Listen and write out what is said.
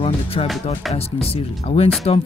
Around the tribe without asking Siri. I went stomp.